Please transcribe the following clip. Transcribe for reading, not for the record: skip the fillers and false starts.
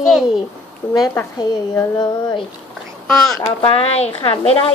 คุณแม่ตักให้เยอะๆเลย ต่อไปขาดไม่ได้